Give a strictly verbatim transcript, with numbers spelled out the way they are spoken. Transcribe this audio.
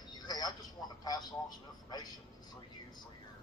Hey, I just want to pass along some information for you for your.